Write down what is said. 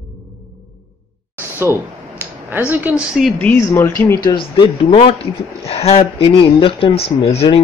So as you can see, these multimeters, they do not have any inductance measuring.